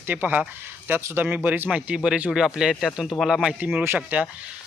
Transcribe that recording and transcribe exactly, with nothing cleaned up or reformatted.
ते पहा. त्यातसुद्धा मी बरीच माहिती, बरेच व्हिडिओ आपले आहेत, त्यातून तुम्हाला माहिती मिळू शकते.